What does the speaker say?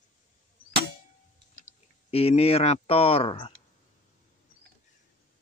Ini Raptor.